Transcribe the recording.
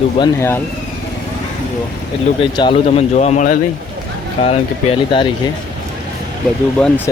બધું બંધ હે હાલ. જો, એટલું કંઈ ચાલુ તમને જોવા મળે નહીં, કારણ કે પહેલી તારીખે બધું બંધ છે.